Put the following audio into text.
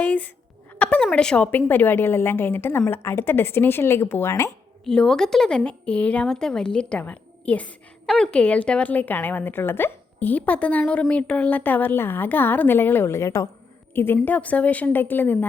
അപ്പം നമ്മുടെ ഷോപ്പിംഗ് പരിപാടികളെല്ലാം കഴിഞ്ഞിട്ട് നമ്മൾ അടുത്ത ഡെസ്റ്റിനേഷനിലേക്ക് പോവുകയാണേ. ലോകത്തിലെ തന്നെ 7ാമത്തെ വലിയ ടവർ. യെസ്, നമ്മൾ KL ടവറിലേക്കാണ് വന്നിട്ടുള്ളത്. ഈ 100-400 മീറ്ററുള്ള ടവറിൽ ആകെ 6 നിലകളേ ഉള്ളൂ കേട്ടോ. ഇതിന്റെ ഒബ്സർവേഷൻ ഡെക്കിൽ നിന്നാൽ